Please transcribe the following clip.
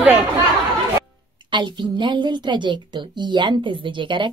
Al final del trayecto y antes de llegar a